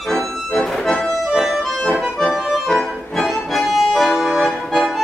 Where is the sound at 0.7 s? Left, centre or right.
Centre.